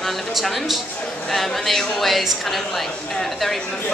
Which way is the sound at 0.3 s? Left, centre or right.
Centre.